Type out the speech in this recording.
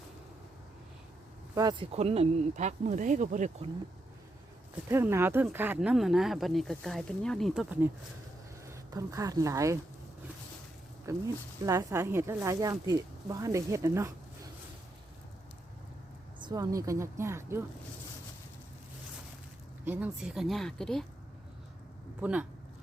ว่าสิขนอันผักมื้อใดก็บ่ได้ขน ก็เทิงหนาวเทิงคร้านนำน่ะนะ บัดนี้ก็กลายเป็นแนวนี้ตั๊วบัดนี้ เทิงคร้านหลาย ก็มีหลายสาเหตุและหลายอย่างที่บ่ทันได้เฮ็ดน่ะเนาะ ช่วงนี้ก็ยากๆ อยู่ เฮ็ดจั่งซี้ก็ยากอยู่เด้ พุ้นน่ะ